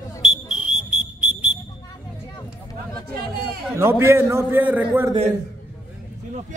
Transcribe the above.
No pie, no pie, recuerde.